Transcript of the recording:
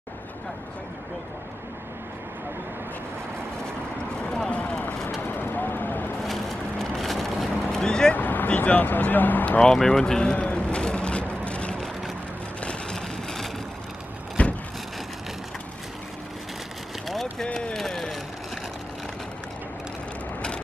看箱子不够装，你先抵着，小心哦。好，没问题。 OK。